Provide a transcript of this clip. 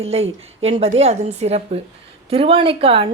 இல்லை என்பதே அதன் சிறப்பு. திருவானைக்கா.